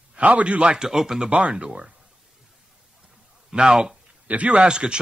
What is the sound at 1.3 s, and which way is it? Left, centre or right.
Speech, right.